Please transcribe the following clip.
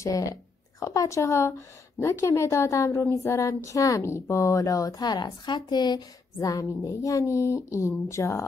خب بچه ها، نوک مدادم رو می‌ذارم کمی بالاتر از خط زمینه، یعنی اینجا.